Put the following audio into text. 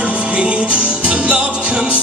Me. Love.